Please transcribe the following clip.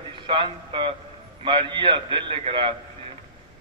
Di Santa Maria delle Grazie.